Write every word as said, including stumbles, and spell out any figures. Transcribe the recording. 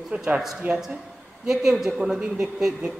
চার্চটি আছে, যে কেউ যে কোনো দিন দেখতে।